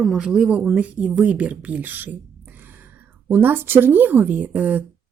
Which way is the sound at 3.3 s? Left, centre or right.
Right.